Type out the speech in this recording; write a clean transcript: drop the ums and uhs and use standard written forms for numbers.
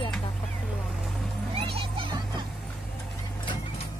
Yarkaa kor ka lama.